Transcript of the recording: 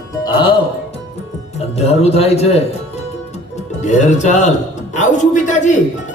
આવ, અંધારું થાય છે, ઘેર ચાલ. આવું છું પિતાજી.